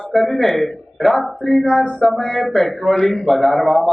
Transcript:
કરીને રાત્રિના સમયે પેટ્રોલિંગ વધારવામાં.